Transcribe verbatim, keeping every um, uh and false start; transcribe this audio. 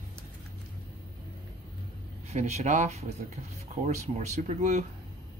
Finish it off with, of course, more super glue.